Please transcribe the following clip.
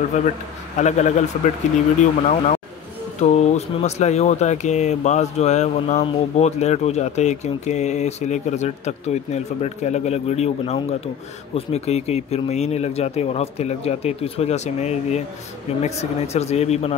Alphabet, अलग अलग alphabet के लिए वीडियो बनाऊँ तो उसमें मसला ये होता है कि बाज़ जो है वो नाम वो बहुत लेट हो जाते हैं, क्योंकि ए से लेकर ज़ेड तक तो इतने अल्फ़ाबेट के अलग अलग वीडियो बनाऊंगा तो उसमें कई कई फिर महीने लग जाते और हफ्ते लग जाते। तो इस वजह से मैं ये जो मिक्स सिग्नेचर्स ये भी बना।